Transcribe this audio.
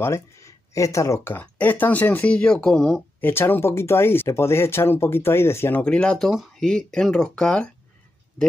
¿Vale? Esta rosca. Es tan sencillo como echar un poquito ahí, le podéis echar un poquito ahí de cianocrilato y enroscar de